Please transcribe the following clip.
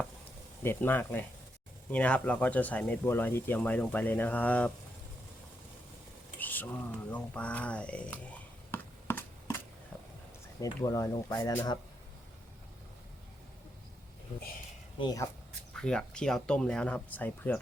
เด็ดมากเลย นี่นะครับ เราก็จะใส่เม็ดบัวลอยที่เตรียมไว้ลงไปเลยนะครับ ลงไป ครับใส่เม็ดบัวลอยลงไปแล้วนะครับ นี่ครับเผือกที่เราต้มแล้วนะครับ ใส่เผือก